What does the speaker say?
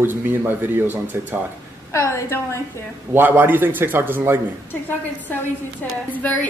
Me and my videos on TikTok. Oh, they don't like you. Why do you think TikTok doesn't like me? TikTok is so easy to... It's very